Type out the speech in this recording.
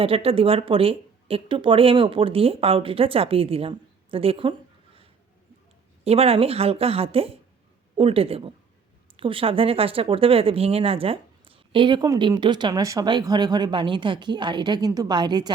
ব্যাটারটা দেওয়ার পরে একটু পরেই আমি ওপর দিয়ে পাউরুটিটা চাপিয়ে দিলাম। তো দেখুন, এবার আমি হালকা হাতে উল্টে দেব। খুব সাবধানে কাজটা করতে হবে যাতে ভেঙে না যায়। এইরকম ডিম টোস্ট আমরা সবাই ঘরে ঘরে বানিয়ে থাকি, আর এটা কিন্তু বাইরে।